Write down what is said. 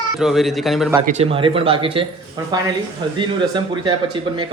મિત્રો, હવે રીતિકાની પણ બાકી છે, મારે પણ બાકી છે, પણ ફાઇનલી હલ્દીનું રસમ પૂરી થયા પછી પણ મેં.